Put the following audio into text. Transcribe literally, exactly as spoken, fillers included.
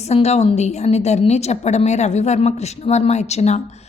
ఉంది అని ధరణి చెప్పడమే రవివర్మ కృష్ణవర్మ ఇచ్చిన.